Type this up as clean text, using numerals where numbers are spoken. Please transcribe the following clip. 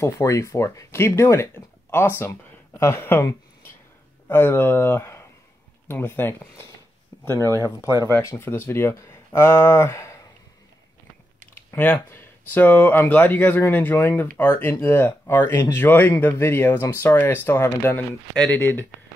For you for. Keep doing it. Awesome. Let me think. Didn't really have a plan of action for this video. Yeah. So I'm glad you guys are enjoying the videos. I'm sorry I still haven't done an edited